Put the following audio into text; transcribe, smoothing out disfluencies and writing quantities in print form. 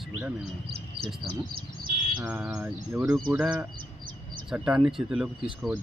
కూడా మేము చేస్తాము. ఎవరు కూడా చట్టాన్ని చేతిలోకి తీసుకోవద్దు.